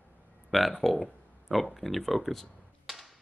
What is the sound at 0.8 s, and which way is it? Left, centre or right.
A man's voice, centre.